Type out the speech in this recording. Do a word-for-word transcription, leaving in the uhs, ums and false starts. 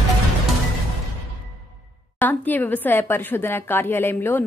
ప్రాంతీయ వ్యవసాయ పరిశోధన కార్యాలయంలో.